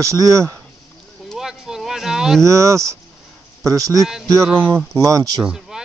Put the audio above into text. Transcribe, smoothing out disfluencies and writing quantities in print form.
Пришли. Yes. Пришли к первому ланчу.